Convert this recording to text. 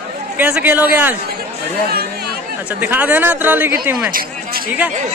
कैसे खेलोगे आज? अच्छा दिखा देना अतरौली की टीम में, ठीक है।